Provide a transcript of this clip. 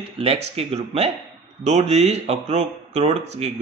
लैक्स के ग्रुप में 2 डिजिट और करोड़ के।